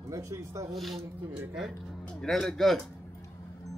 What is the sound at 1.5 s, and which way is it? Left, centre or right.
Speech, centre.